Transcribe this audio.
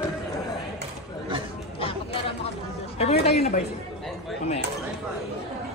Ay, tayo na ba? Mamaya.